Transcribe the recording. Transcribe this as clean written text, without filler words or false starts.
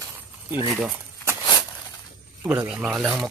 ഇനിതാ ഇവിടെ നാലാമത്തെ.